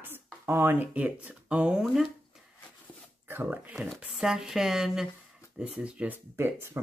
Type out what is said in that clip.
On its own. Collection Obsession. This is just bits from